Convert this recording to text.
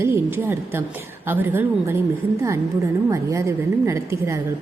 என்று அர்த்தம். அவர்கள் உங்களை மிகுந்த அன்புடனும் மரியாதையுடனும் நடத்துகிறார்கள்.